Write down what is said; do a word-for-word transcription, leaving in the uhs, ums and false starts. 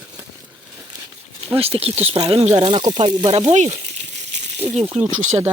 Ось такі то справи. Ну, зараз накопаю барабою, тоді включуся.